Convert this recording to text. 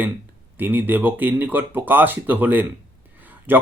তিনি দেবকীর নিকট প্রকাশিত হলেন।